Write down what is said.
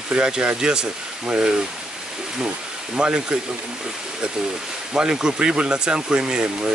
Предприятие Одессы, мы, ну, маленькую прибыль, наценку имеем.